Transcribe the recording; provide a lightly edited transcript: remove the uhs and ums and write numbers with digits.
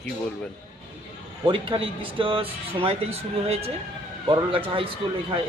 কি বলবেন? পরীক্ষা নির্দিষ্ট সময়তেই শুরু হয়েছে। বরলগাছা হাই স্কুল এখানে।